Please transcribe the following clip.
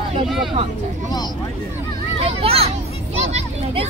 Go do a concert.